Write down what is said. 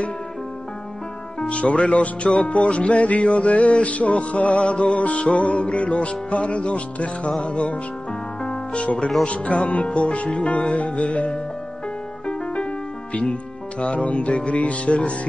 Sobre los chopos medio deshojados, sobre los pardos tejados, sobre los campos llueve. Pintaron de gris el cielo.